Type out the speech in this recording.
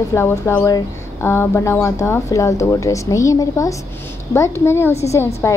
Flower flower बना हुआ था। फ़िलहाल तो वो ड्रेस नहीं है मेरे पास, बट मैंने उसी से इंस्पायर।